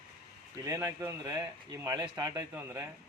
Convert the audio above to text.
ಇಲ್ಲೇನಾಗ್ತದೆ ಅಂದರೆ, ಈ ಮಳೆ ಸ್ಟಾರ್ಟ್ ಆಯಿತು ಅಂದರೆ.